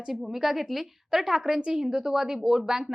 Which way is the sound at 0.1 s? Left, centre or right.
Centre.